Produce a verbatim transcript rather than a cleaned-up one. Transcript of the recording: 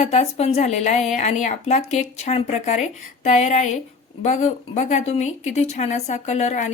तास पण झालेला आहे आणि आपला केक छान प्रकारे तयार आहे. बघ बघा तुम्ही किती छान असा कलर आणि.